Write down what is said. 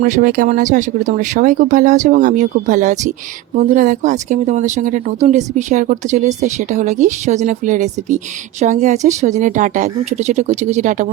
তোমরা সবাই কেমন আছো? আশা করি তোমরা সবাই খুব ভালো আছো এবং আমিও খুব ভালো আছি। বন্ধুরা দেখো, আজকে আমি তোমাদের সঙ্গে একটা নতুন রেসিপি শেয়ার করতে চলে এসেছি। সেটা হলো কি সজনে ফুলের রেসিপি। সঙ্গে আছে সজনে ডাঁটা, একদম ছোটো ছোটো কচি কচি ডাঁটা।